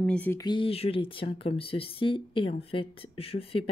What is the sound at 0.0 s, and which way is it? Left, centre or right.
Speech, centre.